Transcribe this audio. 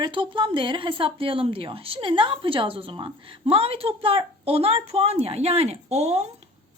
Toplam değeri hesaplayalım diyor. Şimdi ne yapacağız o zaman? Mavi toplar 10'ar puan ya. Yani 10,